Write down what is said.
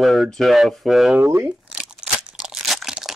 Toffoli.